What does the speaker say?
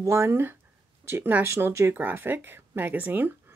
One National Geographic magazine.